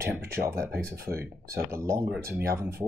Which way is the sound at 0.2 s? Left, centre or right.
Right.